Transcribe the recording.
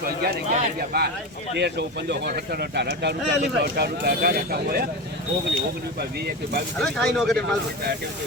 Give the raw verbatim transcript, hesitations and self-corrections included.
અગિયાર અગિયાર અગિયાર બાર તેર ચૌદ પંદર સોળ સત્તર અઢાર અઢાર રૂપિયા બસો અઢાર રૂપિયા અઢાર અઠાવન હોય ઓગણીસ ઓગણીસ રૂપિયા વીસ એકવીસ બાવીસ. કાંઈ નો ઘટે માલ. અઠ્યાવીસ.